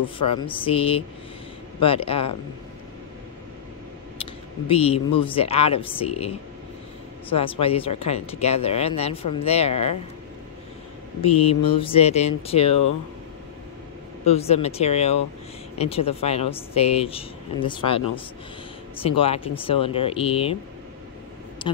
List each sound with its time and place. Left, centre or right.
0.3 s speech: centre
4.2 s a sound: centre
5.2 s speech: centre
11.1 s speech: centre
14.2 s speech: centre
19.0 s speech: centre
21.6 s speech: centre